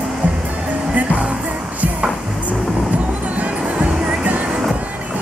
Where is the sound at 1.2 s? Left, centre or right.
Right.